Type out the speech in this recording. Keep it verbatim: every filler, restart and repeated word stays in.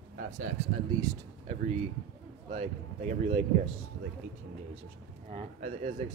Have sex at least every, like, like every like yes, like eighteen days or something. Uh, It's like.